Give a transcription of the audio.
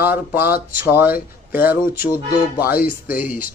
4, 5, 6, 13, 14, 22, 23।